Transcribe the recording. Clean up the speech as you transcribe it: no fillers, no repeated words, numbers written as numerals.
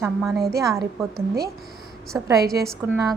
చెమ్మ అనేది ఆరిపోతుంది. సో ఫ్రై చేసుకున్న.